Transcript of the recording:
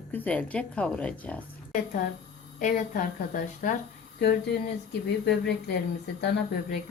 Güzelce kavuracağız. Evet arkadaşlar, gördüğünüz gibi böbreklerimizi, dana böbrek.